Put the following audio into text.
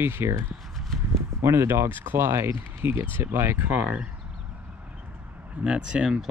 Here. One of the dogs, Clyde, he gets hit by a car. And that's him.